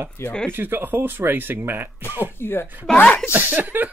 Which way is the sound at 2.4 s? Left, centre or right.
Left.